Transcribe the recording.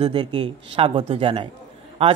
বন্ধুদেরকে স্বাগত জানাই। আজ।